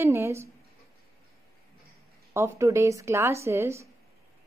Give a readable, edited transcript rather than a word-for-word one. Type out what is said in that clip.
Is of today's class is,